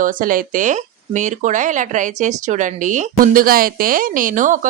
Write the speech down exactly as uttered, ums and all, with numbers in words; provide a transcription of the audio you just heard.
దోశలు అయితే. మీరు కూడా ఇలా ట్రై చేసి చూడండి. ముందుగా అయితే నేను ఒక